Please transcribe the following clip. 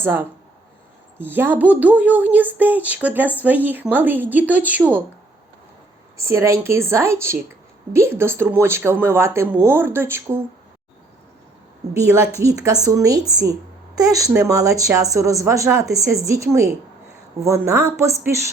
Я будую гніздечко для своїх малих діточок. Сіренький зайчик біг до струмочка вмивати мордочку. Біла квітка суниці теж не мала часу розважатися з дітьми. Вона поспішала.